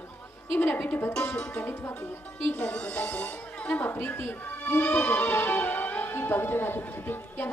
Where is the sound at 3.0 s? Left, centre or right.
Left.